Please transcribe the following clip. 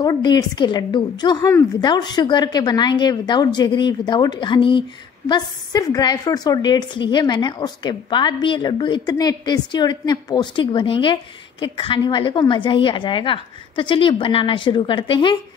और डेट्स के लड्डू जो हम विदाउट शुगर के बनाएंगे, without jaggery, without Honey, बस सिर्फ ड्राई फ्रूट्स और डेट्स ली है मैंने। और उसके बाद भी ये लड्डू इतने टेस्टी और इतने पौष्टिक बनेंगे कि खाने वाले को मज़ा ही आ जाएगा। तो चलिए बनाना शुरू करते हैं।